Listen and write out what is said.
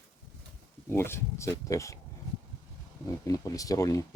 Ось це теж пінополістирольні.